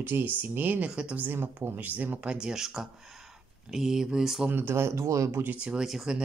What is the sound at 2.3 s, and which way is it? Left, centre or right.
Speech, centre.